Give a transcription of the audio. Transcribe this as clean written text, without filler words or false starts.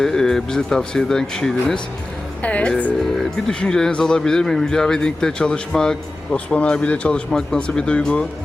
Bize tavsiye eden kişiydiniz. Evet. Bir düşüncelerinizi alabilir miyim? Hülya Wedding'de çalışmak, Osman abiyle çalışmak nasıl bir duygu?